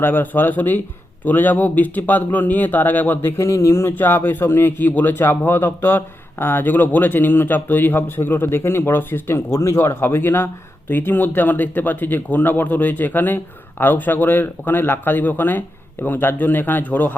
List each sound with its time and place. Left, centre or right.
0.0 s a man's voice: left
3.4 s speech: left
3.9 s a man's voice: left